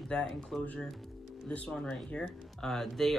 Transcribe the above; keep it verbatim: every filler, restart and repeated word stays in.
That enclosure, this one right here, uh, they